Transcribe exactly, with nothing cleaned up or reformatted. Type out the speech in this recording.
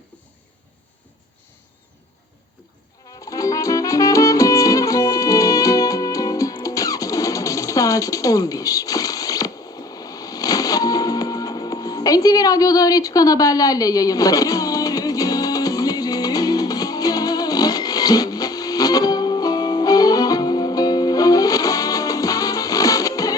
Saat on bir. N T V Radyo'da öne çıkan haberlerle yayında.